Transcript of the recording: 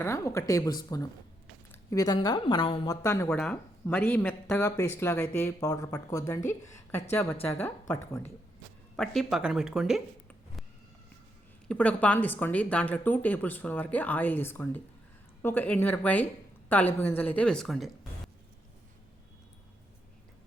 ఒక table spoon. ఈ విధంగా మనం మొత్తాన్ని కూడా మరీ మెత్తగా పేస్ట్ లాగా అయితే పౌడర్ పట్టుకోవద్దండి, కచ్చా బచ్చాగా పట్టుకోండి. పట్టి పక్కన పెట్టుకోండి. ఇప్పుడు ఒక పాన్ తీసుకోండి. దాంట్లో 2 టేబుల్ స్పూన్ వరకు ఆయిల్ తీసుకోండి. ఒక ఎండుమిరపకాయ తాలింపు గింజలు అయితే వేసుకోండి.